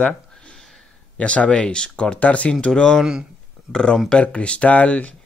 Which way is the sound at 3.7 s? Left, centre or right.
Centre.